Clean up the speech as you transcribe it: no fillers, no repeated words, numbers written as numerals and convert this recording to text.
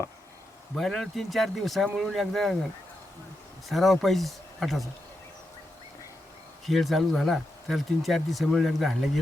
बैलाला 3-4 दिवसा मिळून एकदा सराव पाहिजे पाठाचा. खेळ चालू झाला तर 3-4 दिवसा मिळून एकदा हाणला गेलं.